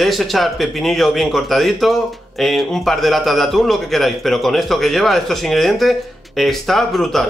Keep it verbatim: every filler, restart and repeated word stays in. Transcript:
Podéis echar pepinillo bien cortadito, eh, un par de latas de atún, lo que queráis, pero con esto que lleva, estos ingredientes, está brutal.